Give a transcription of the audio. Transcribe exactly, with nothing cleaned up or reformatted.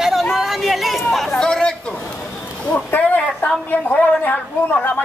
Pero no danielistas. Correcto. Ustedes están bien jóvenes algunos, la